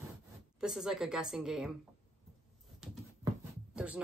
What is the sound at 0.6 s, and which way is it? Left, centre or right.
Speech, centre.